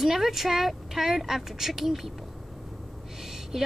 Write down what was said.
Never tired after tricking people. He